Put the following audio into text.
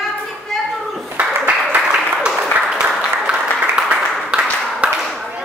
Petrus.